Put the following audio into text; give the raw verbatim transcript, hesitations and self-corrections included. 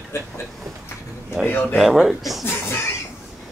That, that works.